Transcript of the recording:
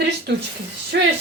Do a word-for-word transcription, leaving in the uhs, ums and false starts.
Три штучки. Що я